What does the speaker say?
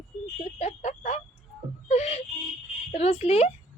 रुसली?